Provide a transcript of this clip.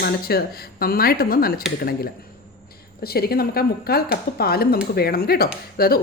നന്നായിട്ടൊന്ന് നനച്ചെടുക്കണമെങ്കിൽ. അപ്പോൾ ശരിക്കും നമുക്ക് ആ 3/4 കപ്പ് പാലും നമുക്ക് വേണം കേട്ടോ. അതായത്